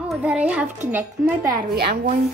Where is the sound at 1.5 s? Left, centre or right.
Right.